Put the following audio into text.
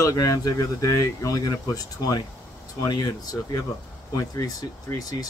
Milligrams every other day, you're only going to push 20 units. So if you have a 0.33 cc.